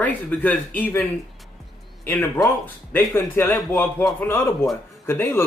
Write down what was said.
Racist because even in the Bronx, they couldn't tell that boy apart from the other boy because they look.